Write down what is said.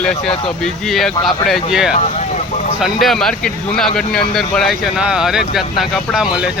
છે. તો બીજી એક આપણે જે સન્ડે માર્કેટ જુનાગઢની અંદર ભરાય છે, ના હરેક જાતના કપડાં મળે છે.